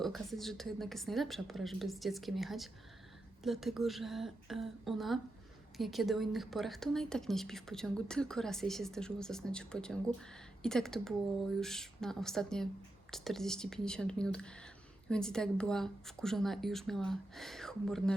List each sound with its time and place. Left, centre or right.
0.0 s a woman's voice: centre